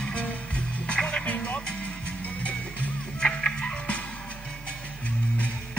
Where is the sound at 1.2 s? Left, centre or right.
Left.